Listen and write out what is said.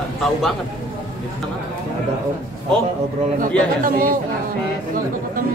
Tahu banget. Ada Oh, obrolan iya. Ketemu, waktu ketemu.